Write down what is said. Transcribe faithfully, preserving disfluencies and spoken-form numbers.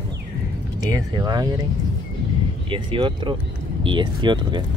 Ese bagre y ese otro y este otro que está.